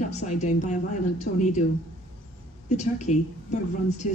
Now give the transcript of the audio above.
Upside down by a violent tornado. The turkey bird runs to